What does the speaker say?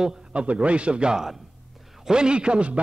Of the grace of God. When he comes back,